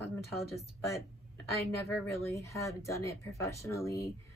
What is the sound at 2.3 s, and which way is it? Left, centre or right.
Speech, centre.